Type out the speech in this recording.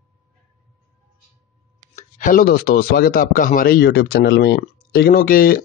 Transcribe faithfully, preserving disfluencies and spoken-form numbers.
Hello दोस्तों, स्वागत है आपका हमारे यूट्यूब चैनल में। इग्नू के।